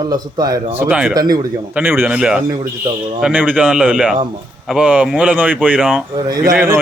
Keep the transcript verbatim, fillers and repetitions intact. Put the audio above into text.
நல்லா சுத்தம் ஆயிரும். சுத்தம் ஆயிரும். தண்ணி குடிக்கணும். தண்ணி குடிச்சானு இல்லையா? தண்ணி குடிச்சிட்டா போதும். தண்ணி குடிச்சா நல்லது இல்லையா? ஆமா. அப்போ மூல நோய் போயிடும், இதய நோய்.